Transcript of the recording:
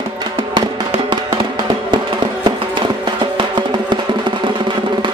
(no speech)